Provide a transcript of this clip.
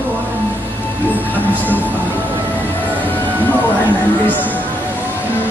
You've come so far. Moana, listen.